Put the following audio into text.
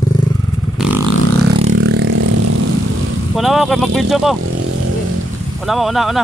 Una mo kay mag-video ko. Una mo, una, una.